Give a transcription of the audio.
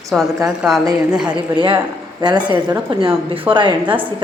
So அதுக்காக காலைல எழுந்து ஹரிபரியாக வேலை செய்கிறதோட கொஞ்சம் பிஃபோராக எழுந்தால் சீக்கிரம்.